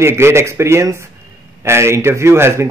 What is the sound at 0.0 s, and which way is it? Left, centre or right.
A man's voice, right.